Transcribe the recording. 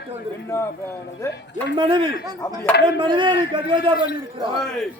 என்ன வேலை? என் மனைவி. அப்படியா? என் மனைவி எனக்கு கதிகதா பண்ணியிருக்கிறார். ஏய்.